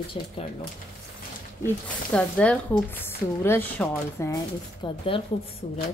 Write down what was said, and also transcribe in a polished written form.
Check कर लो, इस कदर खूबसूरत शॉल्स हैं, इस कदर खूबसूरत।